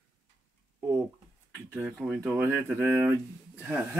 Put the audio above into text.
Och det här kommer inte ihåg vad det heter. Det här.